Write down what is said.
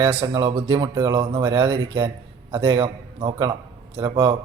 പ്രയാസങ്ങളോ ബുദ്ധിമുട്ടുകളോ ഒന്നും വരാതിരിക്കാൻ അദ്ദേഹം നോക്കണം. ചിലപ്പോൾ.